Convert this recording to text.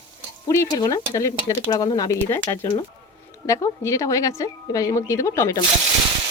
পুড়িয়ে ফেলবো না, যাতে পোড়া গন্ধ না বেরিয়ে যায় তার জন্য। দেখো জিরেটা হয়ে গেছে, এবার এর মধ্যে দিয়ে দেবো টমেটোটা।